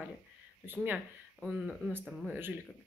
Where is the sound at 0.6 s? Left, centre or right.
Right.